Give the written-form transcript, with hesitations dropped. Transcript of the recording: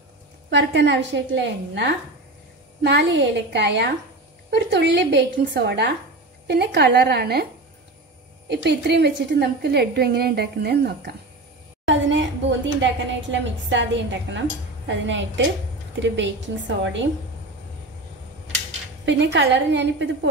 വറുക്കാൻ ആവശ്യമായിട്ടുള്ള എണ്ണ, 4 ഏലക്കായ, ഒരു തുള്ളി ബേക്കിംഗ് സോഡ, പിന്നെ കളറാണ്. ഇപ്പം ഇത്രയും വെച്ചിട്ട് നമുക്ക് ലഡ്ഡു എങ്ങനെ ഉണ്ടാക്കുന്നതെന്ന് നോക്കാം. അതിന് ബൂന്തി ഉണ്ടാക്കാനായിട്ടുള്ള മിക്സ് ആദ്യം ഉണ്ടാക്കണം. അതിനായിട്ട് ഇത്തിരി ബേക്കിംഗ് സോഡയും പിന്നെ കളർ ഞാനിപ്പോൾ ഇത്